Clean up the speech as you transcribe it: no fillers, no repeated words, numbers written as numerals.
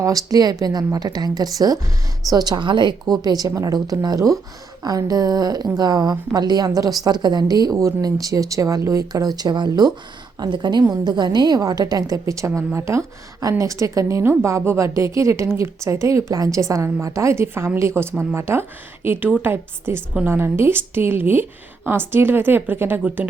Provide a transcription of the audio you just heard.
Costly అయిపోయింది అనమాట tankers. So చాలా ఎక్కువ పే చేయమని అడుగుతున్నారు. అండ్ ఇంకా మళ్ళీ అందరు వస్తారు కదండి, ఊరు నుంచి వచ్చేవాళ్ళు, ఇక్కడ వచ్చేవాళ్ళు, అందుకని ముందుగానే వాటర్ ట్యాంక్ తెప్పించామన్నమాట. అండ్ నెక్స్ట్ ఇక్కడ నేను బాబు బర్త్డేకి రిటర్న్ గిఫ్ట్స్ అయితే ఇవి ప్లాన్ చేశాను అనమాట. ఇది ఫ్యామిలీ కోసం అనమాట. ఈ 2 టైప్స్ తీసుకున్నానండి స్టీల్వి. స్టీల్వి అయితే ఎప్పటికైనా గుర్తుండి.